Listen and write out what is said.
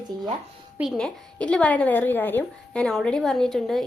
ചെയ്യുക. പിന്നെ ഇതിൽ പറയുന്ന വേറൊരു കാര്യം ഞാൻ ഓൾറെഡി പറഞ്ഞിട്ടുണ്ട്.